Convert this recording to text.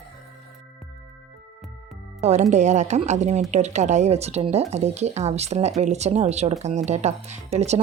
തോരൻ തയ്യാറാക്കാം. അതിന് വേണ്ടിയിട്ട് ഒരു കടായി വെച്ചിട്ടുണ്ട്. അതിലേക്ക് ആവശ്യത്തിനുള്ള വെളിച്ചെണ്ണ ഒഴിച്ചു കൊടുക്കുന്നുണ്ട് കേട്ടോ. വെളിച്ചെണ്ണ.